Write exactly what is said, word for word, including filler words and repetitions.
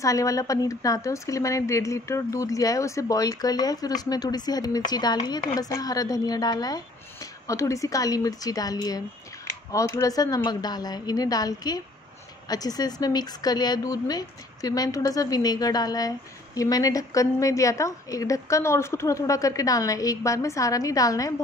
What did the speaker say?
मसाले वाला पनीर बनाते हैं उसके लिए मैंने डेढ़ लीटर दूध लिया है, उसे बॉईल कर लिया है। फिर उसमें थोड़ी सी हरी मिर्ची डाली है, थोड़ा सा हरा धनिया डाला है और थोड़ी सी काली मिर्ची डाली है और थोड़ा सा नमक डाला है। इन्हें डाल के अच्छे से इसमें मिक्स कर लिया है दूध में। फिर मैंने थोड़ा सा विनेगर डाला है। ये मैंने ढक्कन में लिया था, एक ढक्कन, और उसको थोड़ा थोड़ा करके डालना है, एक बार में सारा नहीं डालना है।